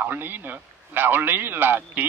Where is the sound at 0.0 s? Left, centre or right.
Right.